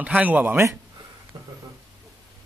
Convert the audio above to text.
ထိုင်းကိုပါပါမယ်။